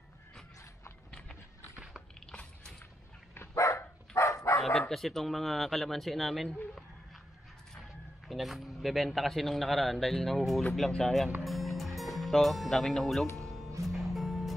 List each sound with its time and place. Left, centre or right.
3.5 s dog: left
4.6 s a man's voice: centre
8.3 s a man's voice: centre
11.4 s music: centre